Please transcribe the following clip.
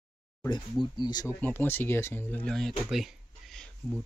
આપણે બૂટની શોપમાં પહોંચી ગયા છીએ. જોઈ લો, અહીંયા તો ભાઈ બૂટ.